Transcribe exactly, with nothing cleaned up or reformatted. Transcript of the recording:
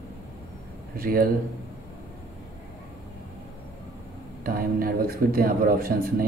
Real time network speed, तो यहाँ पर ऑप्शंस नहीं।